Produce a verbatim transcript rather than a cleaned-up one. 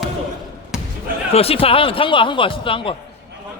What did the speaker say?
저 십사 한, 한 거야, 한 거야, 십사 한 거야.